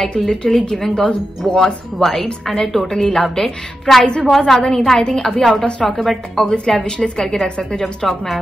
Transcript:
Like literally giving those boss vibes and I totally loved it. Price भी बहुत ज़्यादा नहीं था, I think अभी out of stock है, बट ऑब्वियसली आप विश लिस्ट करके रख सकते हो जब स्टॉक में आए।